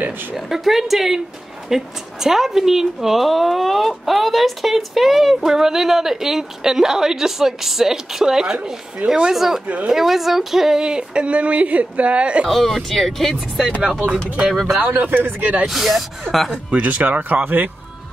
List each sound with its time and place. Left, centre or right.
0.5 s a woman's voice: centre
9.3 s speech: centre
9.7 s speech: right
9.9 s speech: centre; by 12.4 s right
12.4 s speech: centre
14.8 s speech: right
15.6 s speech: centre
16.7 s speech: right